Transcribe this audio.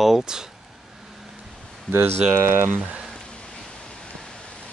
Dus.